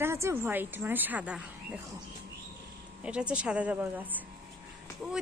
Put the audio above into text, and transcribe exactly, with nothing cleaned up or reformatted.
এটা হচ্ছে হোয়াইট, মানে সাদা। দেখো, এটা হচ্ছে সাদা জবার গাছ। ওই।